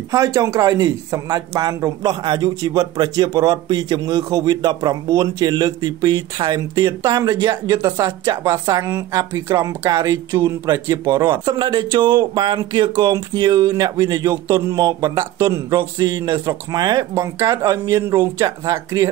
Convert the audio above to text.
ហើយចុងក្រោយនេះ សម្ដេចបានរំដោះអាយុជីវិតប្រជាពលរដ្ឋពីជំងឺ Covid-19 ជាលើកទី2ថែមទៀត តាមរយៈយុទ្ធសាស្ត្រចាក់វ៉ាក់សាំងអភិក្រមផ្ការីកជូនប្រជាពលរដ្ឋ។ សម្ដេចតេជោបានកៀរគងភ្ញៀវអ្នកវិនិយោគទុនមកបណ្ដាក់ទុនរកស៊ីនៅស្រុកខ្មែរ បង្កើតឲ្យមានរោងចក្រសហគ្រាស។